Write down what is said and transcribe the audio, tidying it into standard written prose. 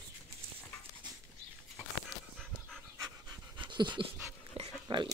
Ah oui.